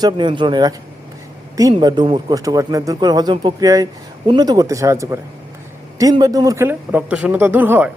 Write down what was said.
নিয়ন্ত্রণে রাখে। 3 বা ডুমুর কোষ্ঠকাঠিন্য দূর করে হজম প্রক্রিয়ায় উন্নত করতে সাহায্য করে। 3 বা ডুমুর খেলে রক্তশূন্যতা দূর হয়।